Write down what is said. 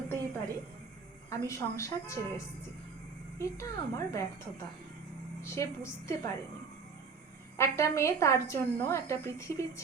বলতেই পারি আমি সংসার ছেড়ে এসেছি, এটা আমার ব্যর্থতা। সে বুঝতে পারেনি একটা মেয়ে তার জন্য একটা পৃথিবী।